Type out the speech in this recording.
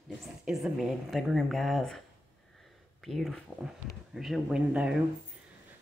This is the big bedroom, guys. Beautiful. There's a window.